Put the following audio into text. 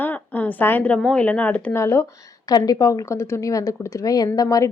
சாயந்தரமோ இல்லைன்னா அடுத்த நாளோ கண்டிப்பாக அவங்களுக்கு வந்து துணி வந்து கொடுத்துருவேன். எந்த மாதிரி.